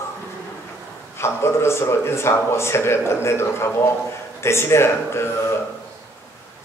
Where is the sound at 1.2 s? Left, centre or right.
Left.